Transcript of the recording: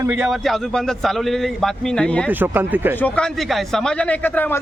मीडियावरती अजूनपर्यंत चालवलेली बातमी नाही ही मोठी आहे. शोकांतिका आहे. शोकांतिक आहे. समाजाने एकत्र आहे. माझं.